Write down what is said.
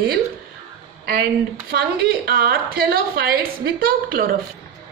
And fungi are thallophytes without chlorophyll.